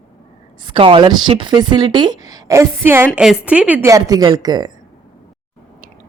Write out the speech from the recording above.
Scholarship facility SC and ST വിദ്യാർത്ഥികൾക്ക്.